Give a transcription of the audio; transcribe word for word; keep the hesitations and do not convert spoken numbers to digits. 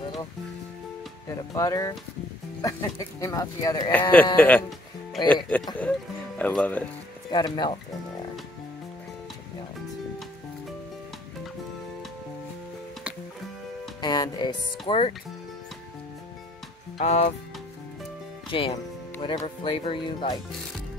Little bit of butter. It came out the other end. Wait. I love it. It's got to melt in there. Melt. And a squirt of jam, whatever flavor you like.